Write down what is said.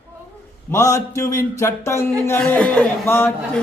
മാറ്റുവിൻ ചട്ടങ്ങളെ മാറ്റു.